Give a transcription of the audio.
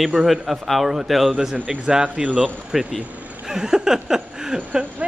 Neighborhood of our hotel doesn't exactly look pretty.